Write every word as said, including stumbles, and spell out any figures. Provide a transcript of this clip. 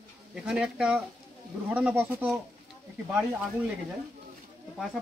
এখানে একটা দুর্ঘটনাবশত একটি বাড়ি আগুন লেগে যায়। তো পাশাপাশি।